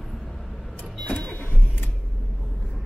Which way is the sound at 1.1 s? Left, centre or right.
Left.